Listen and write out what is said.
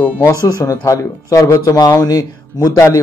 महसुस हुन थाल्यो। सर्वोच्चमा आउने मुद्दाले।